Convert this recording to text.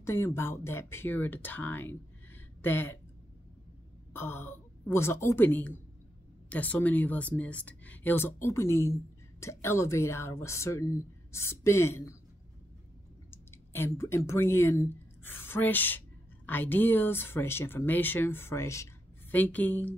About that period of time that was an opening that so many of us missed. It was an opening to elevate out of a certain spin and bring in fresh ideas, fresh information, fresh thinking.